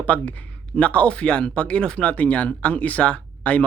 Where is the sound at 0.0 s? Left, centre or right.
Left.